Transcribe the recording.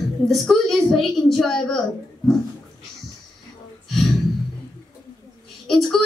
The school is very enjoyable. In school,